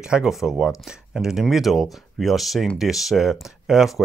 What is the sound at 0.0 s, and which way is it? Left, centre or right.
Speech, centre.